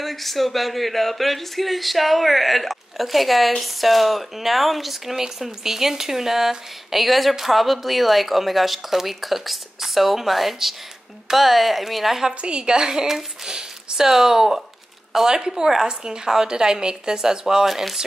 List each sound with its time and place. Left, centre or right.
0.0 s speech: centre
12.4 s a woman's voice: right